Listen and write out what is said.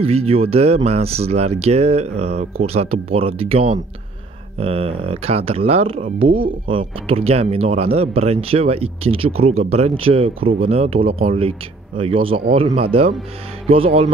Videoda man sizlarga ko'rsatib boradigan kadrlar bu quturgan minorani birinchi va ikkinchi круг i. Birinchi круг ini to'laqonlik yoza olmadim.